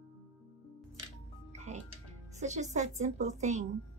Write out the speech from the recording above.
Okay, so just that simple thing.